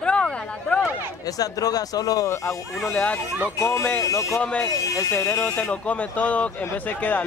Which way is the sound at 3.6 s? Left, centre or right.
Left.